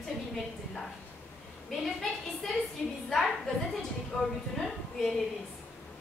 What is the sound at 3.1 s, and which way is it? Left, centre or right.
A woman's voice, centre.